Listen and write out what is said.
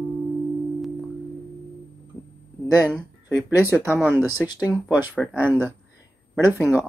Then, so you place your thumb on the 6th string first fret and the middle finger